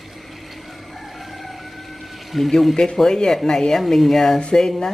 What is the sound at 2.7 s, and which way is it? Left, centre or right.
Speech, centre.